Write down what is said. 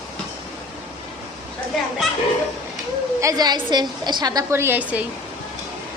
এই যে আইছে, এই সাদা পরি আইছে।